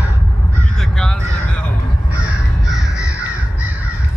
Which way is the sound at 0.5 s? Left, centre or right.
Centre.